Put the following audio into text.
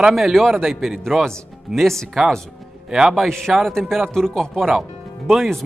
Para a melhora da hiperidrose, nesse caso, é abaixar a temperatura corporal. Banhos